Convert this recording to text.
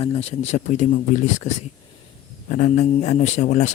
Lang siya, hindi siya pwede magbilis kasi parang nang ano siya, wala siya.